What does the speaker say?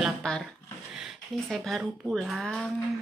Lapar. Ini saya baru pulang.